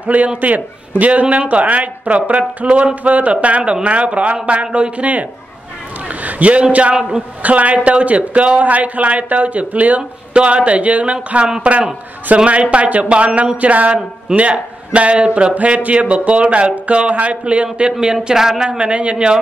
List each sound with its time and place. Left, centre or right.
0.0 s a man's voice: right
6.0 s a sound: right
7.0 s a man's voice: right
7.4 s a man's voice: right
18.0 s speech: centre
18.7 s a man's voice: right